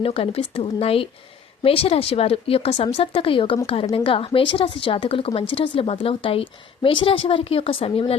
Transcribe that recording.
ఎన్నో కనిపిస్తూ ఉన్నాయి. మేషరాశి వారు ఈ యొక్క సంసప్తక యోగం కారణంగా మేషరాశి జాతకులకు మంచి రోజులు మొదలవుతాయి. మేషరాశి వారికి యొక్క సమయంలో